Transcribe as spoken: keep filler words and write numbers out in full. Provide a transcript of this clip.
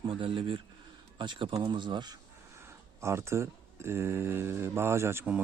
Modelde bir aç kapamamız var. Artı ee, bagaj açma.